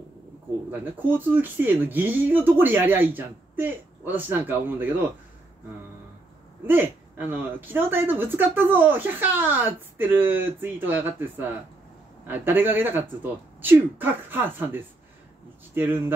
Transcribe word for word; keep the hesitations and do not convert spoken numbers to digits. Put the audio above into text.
こう、なんだ、交通規制のギリギリのところでやりゃいいじゃんって、私なんか思うんだけど、うん。で、あの、機動隊とぶつかったぞヒャッハーっつってるツイートが上がってさ、あ、誰が上げたかっつうと、中核派さんです。生きてるんだ。